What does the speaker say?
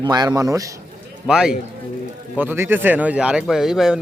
মায়ের মানুষ। ভাই কত দিতেছেন? ওই যে আরেক ভাই, ওই ভাই।